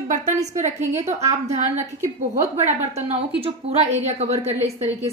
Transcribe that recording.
बर्तन इस पे रखेंगे तो आप ध्यान रखें कि बहुत बड़ा बर्तन ना हो कि जो पूरा एरिया कवर कर ले इस तरीके।